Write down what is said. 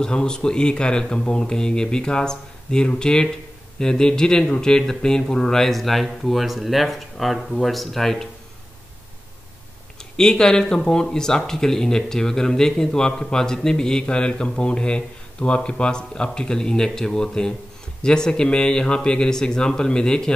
हम उसको एकायरल कंपाउंड कहेंगे because they didn't rotate the plane polarized light towards left or towards right. Achiral compound is optically inactive. अगर हम देखें तो आपके पास जितने भी एकायरल कंपाउंड हैं तो आपके पास ऑप्टिकली इनएक्टिव होते हैं। जैसे कि मैं यहाँ पे अगर इस एग्जांपल में देखें।